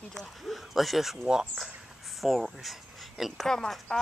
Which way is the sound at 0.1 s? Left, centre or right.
Centre.